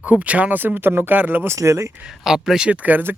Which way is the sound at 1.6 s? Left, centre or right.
Right.